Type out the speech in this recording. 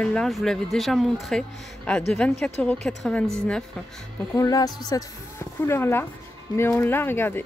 Là, je vous l'avais déjà montré, de 24,99 €. Donc on l'a sous cette couleur là, mais on l'a, regardez,